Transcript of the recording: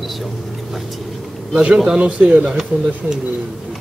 Et partir. La junte a annoncé la refondation de